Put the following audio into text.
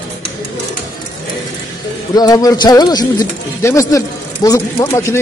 Buraya adamları çağırıyorlar da şimdi demesinler bozuk makine.